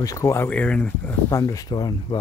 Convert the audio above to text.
Was caught out here in a thunderstorm. Well,